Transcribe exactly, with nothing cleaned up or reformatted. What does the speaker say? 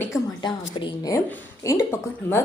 குடிக்க மாட்டான் அப்படின்னு இந்த பக்கம் நம்ம.